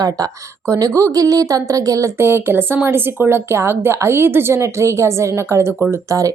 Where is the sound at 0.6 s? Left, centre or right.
Right.